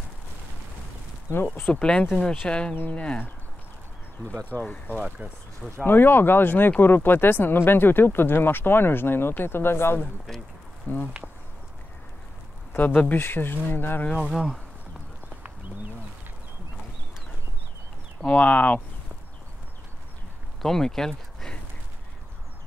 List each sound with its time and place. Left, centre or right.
1.7 s speech: left
4.6 s speech: left
5.2 s speech: right
5.9 s speech: left
10.9 s speech: left
12.7 s speech: left
14.1 s speech: centre
18.2 s speech: left
20.6 s speech: centre